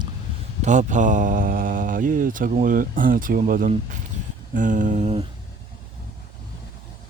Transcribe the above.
다파의 자금을 지원받은.